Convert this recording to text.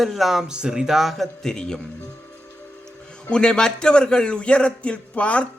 எல்லாம் சிறிதாக தெரியும். உன்னை மற்றவர்கள் உயரத்தில் பார்த்து.